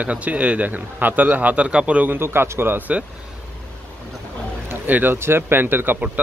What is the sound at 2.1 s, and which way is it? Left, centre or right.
Speech, right.